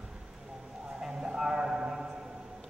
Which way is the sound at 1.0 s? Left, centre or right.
Centre.